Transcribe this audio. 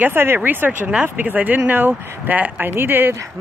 Guess I didn't research enough because I didn't know that I needed